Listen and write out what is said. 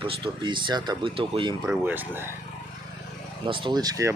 По 150, аби тільки їм привезли. На столички я.